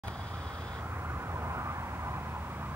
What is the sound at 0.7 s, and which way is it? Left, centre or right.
Vehicle, right.